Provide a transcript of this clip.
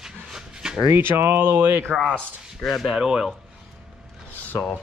Reach all the way across to grab that oil. So.